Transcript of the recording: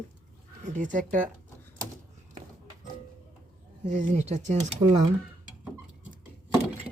এটি হচ্ছে একটা যে জিনিসটা চেঞ্জ করলাম।